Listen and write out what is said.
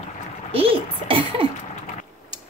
Eat.